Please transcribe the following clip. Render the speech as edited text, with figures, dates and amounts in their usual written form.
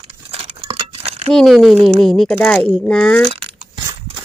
นี่ นี่ นี่ก็ได้อีกนะ